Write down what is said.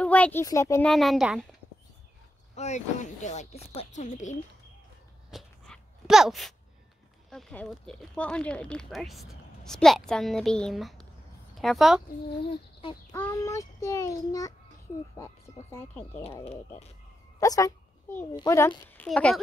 Wedgie flip and then undone. Or do you want to do like the splits on the beam? Both. Okay, we'll do. What one do I do first? Splits on the beam. Careful. I'm almost there. Not too flexible, so I can't get all the way there. That's fine. We're done. Wait, Okay.